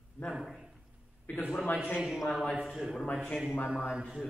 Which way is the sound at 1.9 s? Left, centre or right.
Centre.